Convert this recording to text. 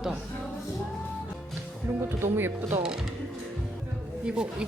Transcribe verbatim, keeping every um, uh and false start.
이런 것도 너무 예쁘다. 이거.